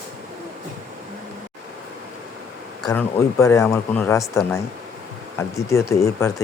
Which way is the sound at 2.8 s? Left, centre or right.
Centre.